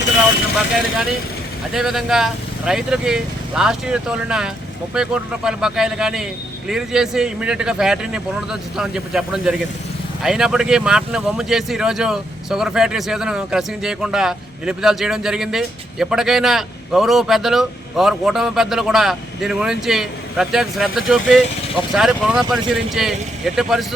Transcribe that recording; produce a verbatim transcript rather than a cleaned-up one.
రావాల్సిన బకాయిలు కానీ, అదేవిధంగా రైతులకి లాస్ట్ ఇయర్ తోలిన ముప్పై కోట్ల రూపాయల బకాయిలు కానీ క్లియర్ చేసి ఇమీడియట్గా ఫ్యాక్టరీని పునరుద్ధరిస్తామని చెప్పి చెప్పడం జరిగింది. అయినప్పటికీ మాటను వమ్ము చేసి ఈరోజు sugar factory season crushing చేయకుండా నిలుపుదల చేయడం జరిగింది. ఎప్పటికైనా గౌరవ పెద్దలు, గౌరవ కూటమి పెద్దలు కూడా దీని గురించి ప్రత్యేక శ్రద్ధ చూపి ఒకసారి పునఃపరిశీలించి ఎట్టి పరిస్థితుల్లో.